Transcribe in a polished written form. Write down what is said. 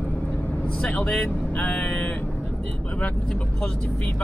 Settled in, we've had nothing but positive feedback.